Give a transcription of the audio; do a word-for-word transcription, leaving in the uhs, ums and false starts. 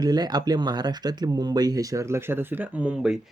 आहे आपल्या महाराष्ट्रातले मुंबई हे शहर. लक्षात असू द्या, मुंबई.